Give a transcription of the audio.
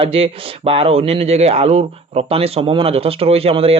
রাজ্যে বা আরও অন্যান্য জায়গায় আলুর রপ্তানির সম্ভাবনা যথেষ্ট রয়েছে আমাদের।